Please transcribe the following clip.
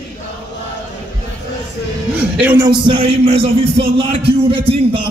Eu não sei, mas ouvi falar que o Betinho dá.